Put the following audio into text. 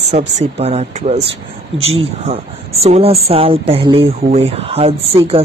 सबसे बड़ा ट्विस्ट। जी हाँ, 16 साल पहले हुए हादसे का।